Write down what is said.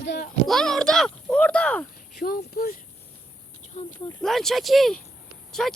Lan orada, orada. Jumper. Jumper. Lan Chucky. Chucky.